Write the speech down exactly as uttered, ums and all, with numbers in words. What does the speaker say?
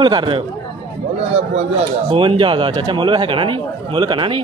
कर रहे हो? बवंजा हज़ार। चाचा मुल है कहना नहीं, मुल करना नहीं।